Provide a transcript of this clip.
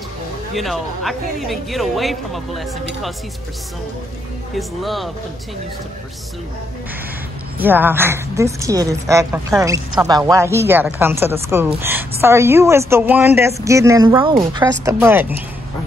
You know, I can't even get away from a blessing because he's pursuing. His love continues to pursue. Yeah, this kid is acting crazy. Talking about why he got to come to the school. Sir, you is the one that's getting enrolled. Press the button.